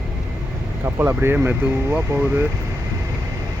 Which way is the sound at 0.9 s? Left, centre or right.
Right.